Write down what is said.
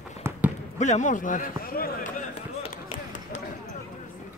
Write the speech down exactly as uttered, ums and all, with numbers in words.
Бля, можно?